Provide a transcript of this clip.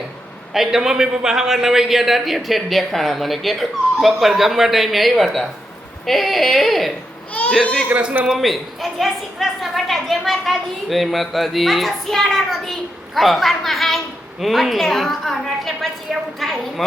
આજ તો mummy papa હવા 9 ગયા હતા, ત્યાં ઠેઠ દેખાણા મને કે બપોર જમવા ટાઈમે આવ્યા હતા. એ જય શ્રી કૃષ્ણ મમ્મી. એ જય શ્રી કૃષ્ણ બેટા, જય માતાજી. જય માતાજી. પાછો શિયાળાનો દી ઘડીક વારમાં હાય. એટલે હા, એટલે પછી એવું થાય.